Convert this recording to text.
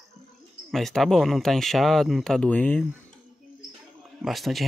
Mas tá bom, não tá inchado, não tá doendo. Bastante.